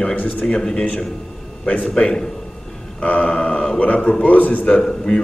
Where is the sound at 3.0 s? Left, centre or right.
Left.